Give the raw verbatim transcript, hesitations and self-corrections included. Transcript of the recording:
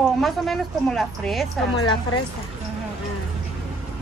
Más o menos como la fresa. Como la fresa. Ajá. Ah.